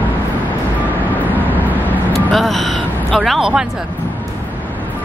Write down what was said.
哦，然后我换成。